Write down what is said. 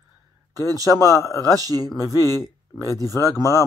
כן, שמה רש"י מביא דברי הגמרא.